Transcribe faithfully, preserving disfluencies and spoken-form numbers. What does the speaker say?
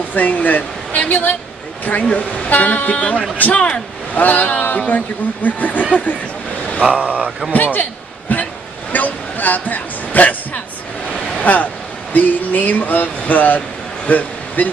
Thing that Amulet. Kind of, kind of keep going. Charm. Uh, keep going, keep going. Quick, quick, quick, quick. Ah, come on. Pendant. Pen- No, uh, pass. Pass. Pass. Uh, the name of uh, the